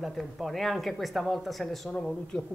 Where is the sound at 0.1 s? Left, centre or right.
Centre.